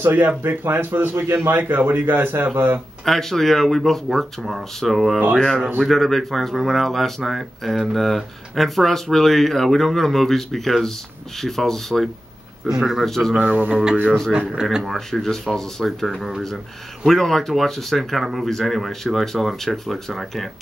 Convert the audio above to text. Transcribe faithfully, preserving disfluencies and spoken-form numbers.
So you have big plans for this weekend, Mike? Uh, what do you guys have? Uh... Actually, uh, we both work tomorrow, so uh, Oh, we had we did our big plans. We went out last night, and uh, and for us, really, uh, we don't go to movies because she falls asleep. It pretty much doesn't matter what movie we go see anymore. She just falls asleep during movies, and we don't like to watch the same kind of movies anyway. She likes all them chick flicks, and I can't.